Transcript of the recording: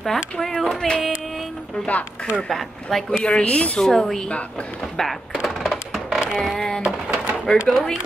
Back Wyoming. We're back. We're back. Like, We are so officially back. Back. And we're going